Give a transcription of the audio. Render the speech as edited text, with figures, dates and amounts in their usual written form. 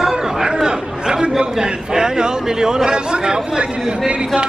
I don't know. I wouldn't go with that. 4,5 Millionen. What I would like to do is maybe talk.